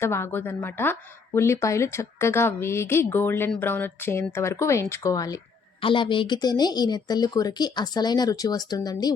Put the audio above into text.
బాగోదన్నమాట. ఉల్లిపాయలు చక్కగా వేగి golden brown వచ్చేంత వరకు వేయించుకోవాలి. అలా వేగితేనే ఈ నెత్తళ్ళు కూరకి అసలైన రుచి వస్తుందండి.